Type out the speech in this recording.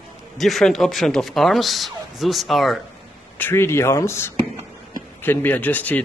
Different options of arms. Those are 3D arms, can be adjusted.